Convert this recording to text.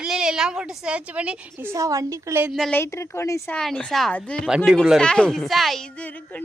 எல்லாம் போட்டு சர்ச் பண்ணி, நிசா வண்டிக்குள்ள இந்த லைட் இருக்கும் நிசா, நிசா அது இருக்கும். நிசா, வண்டிக்குள்ள இருக்கும். நிசா இது இருக்கும்.